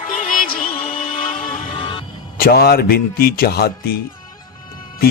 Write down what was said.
चार भिंतीच्या हाती. ती.